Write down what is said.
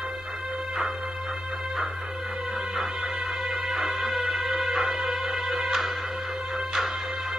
(no speech)